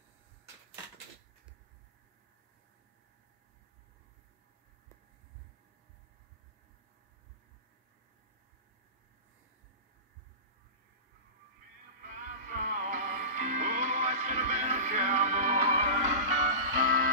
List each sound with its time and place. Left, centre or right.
12.0 s music: right